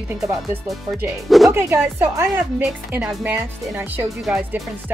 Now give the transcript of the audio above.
You think about this look for Jade. Okay guys, so I have mixed and I've matched and I showed you guys different styles.